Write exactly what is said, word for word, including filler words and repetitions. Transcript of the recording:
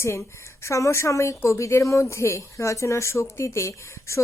সমসাময়িক কবিদের মধ্যে রচনার শক্তিতে।